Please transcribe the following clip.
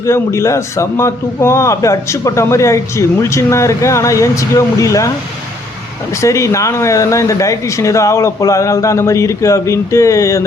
முடியல, செம்ம தூக்கம், அப்படியே அடிச்சுப்பட்ட மாதிரி ஆயிடுச்சு. முழிச்சுன்னு தான் இருக்கேன், ஆனால் ஏஞ்சிக்கவே முடியல. சரி, நானும் எதனா இந்த டயட்டிஷியன் ஏதோ ஆகலை போல், அதனால தான் அந்த மாதிரி இருக்குது அப்படின்ட்டு. அந்த